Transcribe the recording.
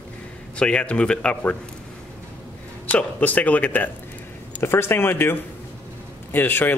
So you have to move it upward. So let's take a look at that. The first thing I'm going to do is show you a